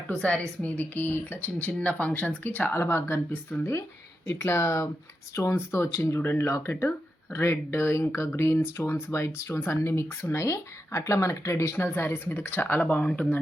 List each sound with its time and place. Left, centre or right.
0.2 s a woman's voice: centre
0.6 s speech: left
1.5 s speech: left
3.6 s speech: left
5.5 s speech: left